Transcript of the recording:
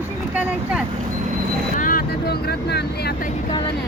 विकायला येतात. हा, आता डोंगरात आणले, आता विकायला नाही.